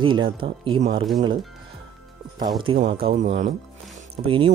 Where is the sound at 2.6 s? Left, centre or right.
Centre.